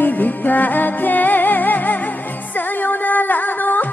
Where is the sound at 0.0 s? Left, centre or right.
Left.